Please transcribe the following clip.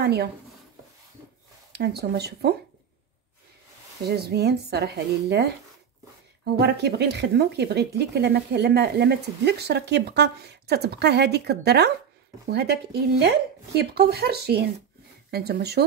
بانيو. هانتوما شوفوا جا زوين الصراحة لله. هو راه كيبغي الخدمة وكيبغي يدلك، لما تدلكش راه كيبقى تتبقى هذيك الذرة وهذاك إلان كيبقاو حرشين. هانتوما شوفوا.